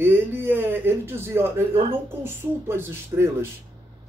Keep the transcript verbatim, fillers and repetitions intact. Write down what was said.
Ele, é, ele dizia, eu não consulto as estrelas.